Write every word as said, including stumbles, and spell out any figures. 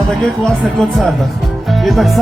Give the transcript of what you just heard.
На таких класних концертах. І так само.